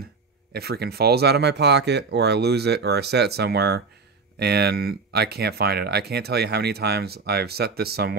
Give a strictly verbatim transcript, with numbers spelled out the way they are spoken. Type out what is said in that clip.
It freaking falls out of my pocket, or I lose it, or I set it somewhere, and I can't find it. I can't tell you how many times I've set this somewhere.